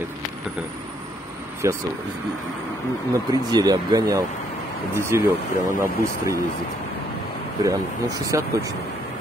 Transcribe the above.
Сейчас на пределе обгонял дизелек, прямо она быстро ездит. Прям, ну 60 точно.